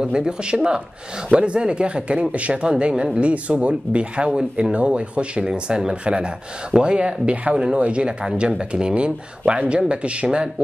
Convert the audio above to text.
المذنب يخش النار. ولذلك يا أخي الكريم الشيطان دايما ليه سبل بيحاول ان هو يخش الإنسان من خلالها، وهي بيحاول ان هو يجي لك عن جنبك اليمين وعن جنبك الشمال.